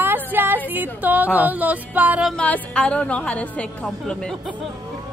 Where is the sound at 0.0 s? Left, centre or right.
Right.